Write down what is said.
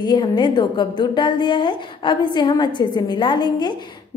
ये हमने 2 कप दूध डाल दिया है। अब इसे हम अच्छे से मिला लेंगे।